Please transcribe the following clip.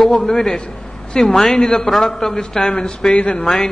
Of limitation. See, mind is a product of this time and space, and mind